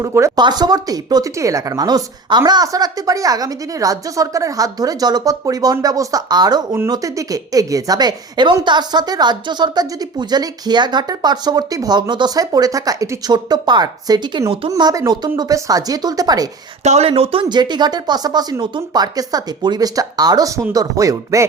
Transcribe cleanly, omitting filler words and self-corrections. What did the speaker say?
শুরু করে পার্শ্ববর্তী প্রতিটি এলাকার মানুষ। আমরা আশা রাখতে পারি আগামী দিনে রাজ্য সরকারের হাত ধরে জলপথ পরিবহন ব্যবস্থা আরও উন্নতির দিকে এগিয়ে যাবে এবং তার সাথে রাজ্য সরকার যদি পূজালী খেয়াঘাটের পার্শ্ববর্তী ভগ্নদশায় পড়ে থাকা একটি ছোট্ট পার্ক সেটিকে নতুনভাবে নতুন রূপে সাজিয়ে তুলতে পারে, তাহলে নতুন জেটি ঘাটের পাশাপাশি নতুন পার্কের সাথে পরিবেশটা আরও সুন্দর হয়ে উঠবে।